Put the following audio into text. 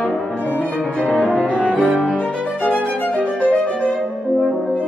(no speech)